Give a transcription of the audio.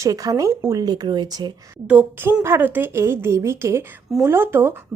সেখানেই উল্লেখ রয়েছে। দক্ষিণ ভারতে এই দেবীকে মূলত।